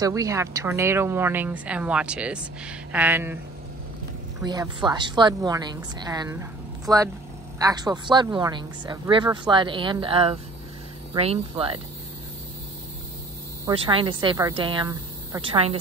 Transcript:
So we have tornado warnings and watches, and we have flash flood warnings and actual flood warnings of river flood and of rain flood. We're trying to save our dam. We're trying to